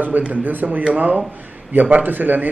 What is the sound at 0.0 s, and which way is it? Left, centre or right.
A man's voice, right.